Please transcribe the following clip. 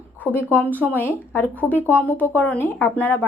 খুবই কম সময়ে আর খুবই কম উপকরণে আপনারা।